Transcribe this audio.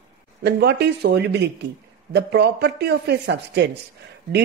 Then what is solubility? The property of a substance due